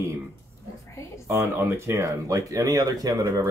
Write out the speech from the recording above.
Right. On the can. Like any other can that I've ever